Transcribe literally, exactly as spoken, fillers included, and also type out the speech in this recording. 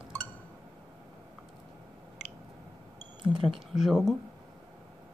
Entrar aqui no jogo.